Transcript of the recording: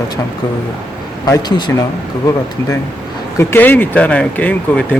참 그 바이킹 신화 그거 같은데, 그 게임 있잖아요. 게임 그 왜.